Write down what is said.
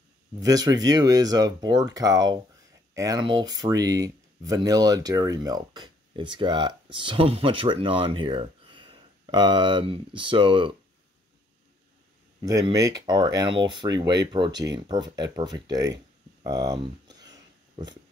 This review is of Boredcow animal-free vanilla dairy milk. It's got so much written on here. So they make our animal-free whey protein at Perfect Day. With